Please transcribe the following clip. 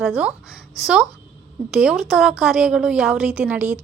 So ದೇವ್ರ ಥರ ಕಾರ್ಯಗಳು ಯಾವ ರೀತಿ ನಡೆಯುತ್ತೆ.